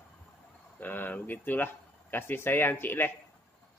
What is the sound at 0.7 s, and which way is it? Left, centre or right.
Speech, left.